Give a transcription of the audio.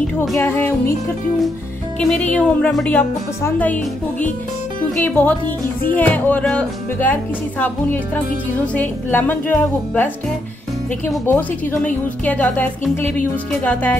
हो गया है। उम्मीद करती हूँ कि मेरी ये होम रेमेडी आपको पसंद आई होगी, क्योंकि ये बहुत ही इजी है और बगैर किसी साबुन या इस तरह की चीज़ों से लेमन जो है वो बेस्ट है। देखिए वो बहुत सी चीज़ों में यूज़ किया जाता है, स्किन के लिए भी यूज़ किया जाता है।